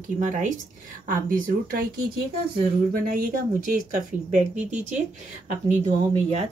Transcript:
कीमा rice. आप भी ज़रूर ट्राई कीजिएगा, ज़रूर बनाइएगा, मुझे इसका फीडबैक भी दीजिए। अपनी दुआओं में याद।